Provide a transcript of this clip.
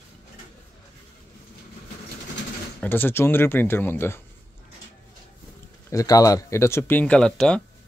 এটা হচ্ছে চুনরি প্রিন্টের মধ্যে, এই যে কালার, এটা হচ্ছে পিঙ্ক কালারটা।